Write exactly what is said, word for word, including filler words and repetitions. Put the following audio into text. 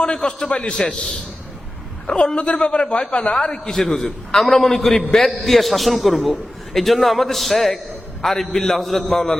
মনে কষ্ট পাইলে শেষ, আর অন্যদের ব্যাপারে ভয় পান, আরে কিসের হুজুর। আমরা মনে করি বেত দিয়ে শাসন করব। এই জন্য আমাদের শেখ আরিফ বিল্লাহ হযরত মাওলানা।